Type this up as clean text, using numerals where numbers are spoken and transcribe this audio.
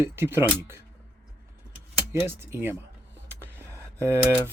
Tiptronic. Jest i nie ma.